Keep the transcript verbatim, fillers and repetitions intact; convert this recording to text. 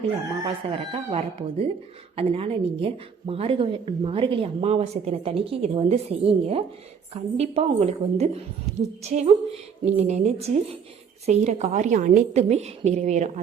அமாவாசை வரக்கா வரப்போகுது. அதனால் நீங்கள் மார்கழி மார்கழி அமாவாசை தினத்தன்னைக்கு இதை வந்து செய்யுங்க. கண்டிப்பாக உங்களுக்கு வந்து நிச்சயம் நீங்கள் நினச்சி செய்கிற காரியம் அனைத்துமே நிறைவேறும்.